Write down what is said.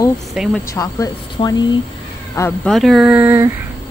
Same with chocolates, 20. Butter.